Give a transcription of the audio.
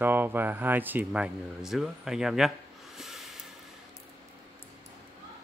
To và hai chỉ mảnh ở giữa anh em nhé.